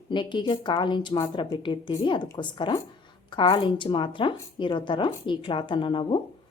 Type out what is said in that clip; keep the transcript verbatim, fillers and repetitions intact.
ನೆಕ್ಕಿಗೆ ಕಾಲು inch ಮಾತ್ರ ಬಿಟ್ಟಿರ್ತೀವಿ, ಅದಕ್ಕೋಸ್ಕರ ಕಾಲು inch ಮಾತ್ರ ಇರೋ ಥರ ಈ ಕ್ಲಾತನ್ನು ನಾವು.